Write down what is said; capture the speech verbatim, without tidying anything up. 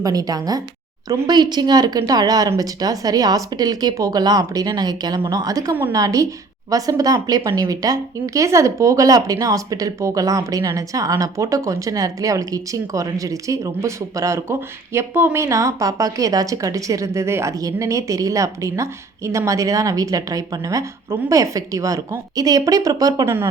பண்ணிட்டாங்க. ரொம்ப இச்சிங்காக இருக்குன்ட்டு அழ ஆரம்பிச்சிட்டா. சரி, ஹாஸ்பிட்டலுக்கே போகலாம் அப்படின்னு நாங்கள் கிளம்புனோம். அதுக்கு முன்னாடி வசம்பு தான் அப்ளை பண்ணிவிட்டேன். இன்கேஸ் அது போகலை அப்படின்னா ஹாஸ்பிட்டல் போகலாம் அப்படின்னு நினச்சேன். ஆனால் போட்ட கொஞ்ச நேரத்துலேயே அவளுக்கு இச்சிங் குறைஞ்சிடுச்சு. ரொம்ப சூப்பராக இருக்கும். எப்போவுமே நான் பாப்பாவுக்கு ஏதாச்சும் கடிச்சிருந்தது, அது என்னன்னே தெரியல அப்படின்னா இந்த மாதிரி தான் நான் வீட்டில் ட்ரை பண்ணுவேன். ரொம்ப எஃபெக்டிவாக இருக்கும். இதை எப்படி ப்ரிப்பேர் பண்ணணும்?